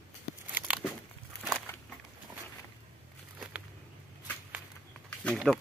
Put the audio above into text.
Nih, dok.